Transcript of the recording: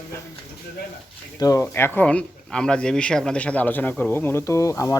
তো এখন আমরা যে বিষয়ে আপনাদের সাথে আলোচনা করব, মূলত আমার।